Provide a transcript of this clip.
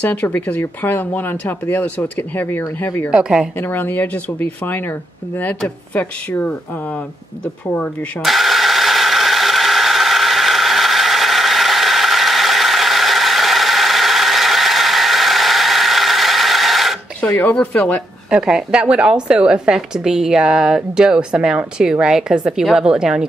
Center, because you're piling one on top of the other, so it's getting heavier and heavier. Okay. And around the edges will be finer. And that affects your the pour of your shot. So you overfill it. Okay. That would also affect the dose amount too, right? Because if you level it down, you